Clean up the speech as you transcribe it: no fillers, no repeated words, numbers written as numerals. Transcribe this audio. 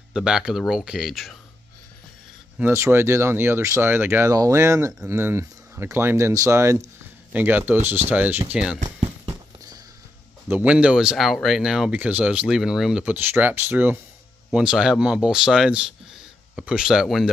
the back of the roll cage. And that's what I did on the other side. I got it all in, and then I climbed inside and got those as tight as you can. The window is out right now because I was leaving room to put the straps through. Once I have them on both sides, I push that window.